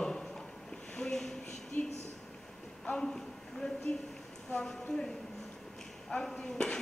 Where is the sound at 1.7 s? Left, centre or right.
Left.